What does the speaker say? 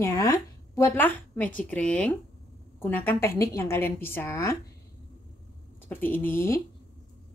Ya, buatlah magic ring. Gunakan teknik yang kalian bisa. Seperti ini.